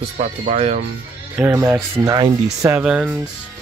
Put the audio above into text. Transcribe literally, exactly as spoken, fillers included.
Spot to buy them. Air Max ninety-sevens.